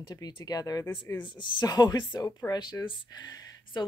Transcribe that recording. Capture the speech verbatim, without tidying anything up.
To be together. This is so, so precious. So.